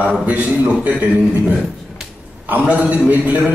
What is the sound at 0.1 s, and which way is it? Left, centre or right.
A man's voice, right.